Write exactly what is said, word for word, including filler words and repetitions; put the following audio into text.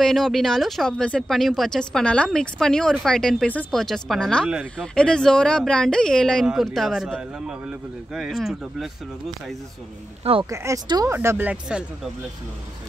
வேணும் அப்படின்னாலும் shop visit பண்ணியும் பர்ச்சேஸ் பண்ணலாம். மிக்ஸ் பண்ணியும் ஒரு five ten pieces purchase பண்ணலாம். இது ஜோரா பிராண்டு ஏ லைன் குர்தா வருது. எல்லாமே அவைலபிள் இருக்கு. S two double XL வரைக்கும் சைஸஸ் வரும். Okay, S to double X L. S to double X L வரும்.